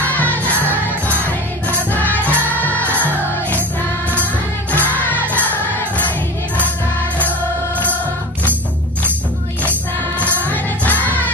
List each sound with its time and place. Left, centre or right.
0.1 s music: centre
1.9 s music: left
4.7 s music: left
10.4 s music: centre